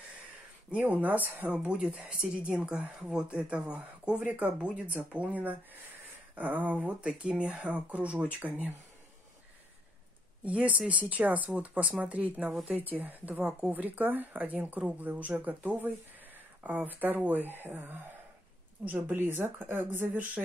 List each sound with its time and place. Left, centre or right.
0.7 s speech: right
1.6 s speech: centre
10.4 s speech: right